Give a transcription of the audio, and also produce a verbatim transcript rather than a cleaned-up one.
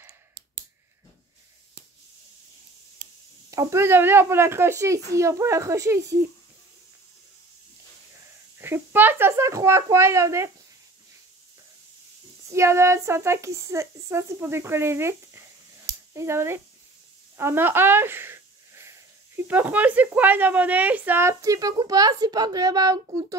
On peut, les abonnés, on peut l'accrocher ici, on peut l'accrocher ici. Je sais pas ça, ça croit quoi, les abonnés. S'il y en a certains qui... Ça, c'est pour décoller vite. Les abonnés. On a un. Je sais pas trop c'est quoi, les abonnés. C'est un petit peu coupant, c'est pas vraiment un couteau.